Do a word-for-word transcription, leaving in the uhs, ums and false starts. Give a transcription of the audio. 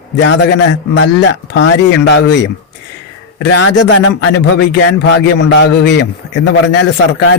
ജാതകന് നല്ല ഭാര്യയുണ്ടാകുകയും രാജധനം അനുഭവിക്കാൻ ഭാഗ്യമുണ്ടാകുകയും, എന്ന് പറഞ്ഞാൽ സർക്കാർ.